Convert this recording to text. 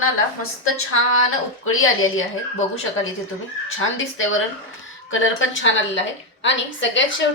वरणाला मस्त छान उकळी आलेली आहे, बघू शकाल इथे तुम्ही, छान दिसतंय वरण, कलर पण छान आलेला आहे. आणि सगळ्यात शेवटी.